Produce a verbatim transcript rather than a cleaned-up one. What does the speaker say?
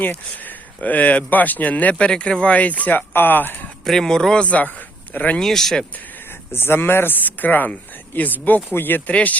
Е, Башня не перекривається, а при морозах раніше замерз кран. І збоку є тріщина.